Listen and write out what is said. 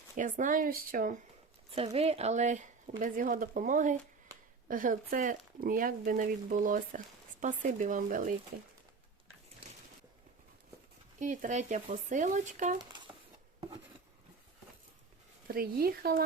Я знаю, що це ви, але без його допомоги це ніяк би не відбулося. Спасибі вам велике. І третя посилочка приїхала.